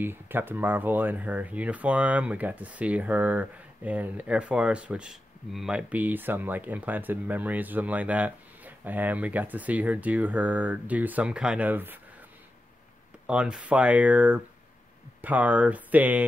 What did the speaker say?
Captain Marvel in her uniform. We got to see her in Air Force, which might be some like implanted memories or something like that. And we got to see her do some kind of on fire power thing.